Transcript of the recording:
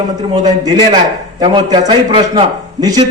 मुख्यमंत्री महोदयांनी दिलेला आहे. त्यामुळे त्याचाही प्रश्न निश्चित.